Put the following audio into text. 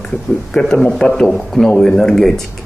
к этому потоку, к новой энергетике.